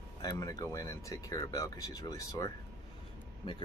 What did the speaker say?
I'm gonna go in and take care of Belle because she's really sore. Make her.